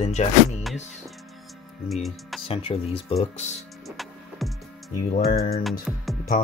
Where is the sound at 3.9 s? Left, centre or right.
Centre.